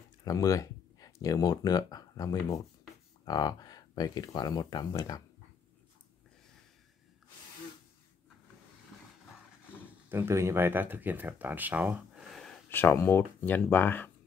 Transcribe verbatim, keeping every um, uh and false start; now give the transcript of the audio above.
Là mười, nhớ một nữa là mười một. Đó, vậy kết quả là một trăm mười lăm. Tương tự như vậy ta thực hiện phép toán sáu. sáu mươi mốt nhân ba.